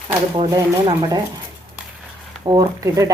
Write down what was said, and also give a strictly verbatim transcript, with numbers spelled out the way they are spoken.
അതുപോലെ തന്നെ നമ്മുടെ ഓർക്കിഡ്.